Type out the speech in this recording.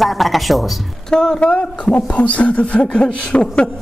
Para cachorros. Caraca, uma pousada para cachorro.